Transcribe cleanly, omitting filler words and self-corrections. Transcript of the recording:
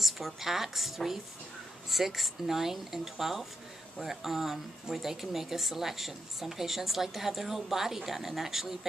For packs 3, 6, 9, and 12, where they can make a selection. Some patients like to have their whole body done and actually pay.